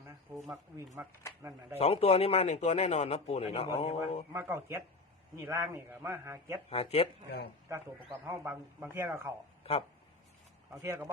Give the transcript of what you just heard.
นะผู้มักวิ่งมักนั่นน่ะได้ สองตัวนี้มาหนึ่งตัวแน่นอนนะปูนี่เนาะโอ้ อันนี้บนใช่ปะมา97นี่ล่างนี่ก็มา57 57 ครับ ก็ตัวประกอบเฮาบางเที่ยก็เข้า ครับ บางเที่ยก็